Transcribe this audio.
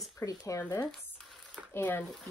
Pretty canvas, and